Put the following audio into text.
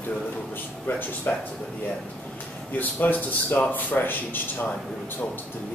Do a little retrospective at the end. You're supposed to start fresh each time. We were told to delete.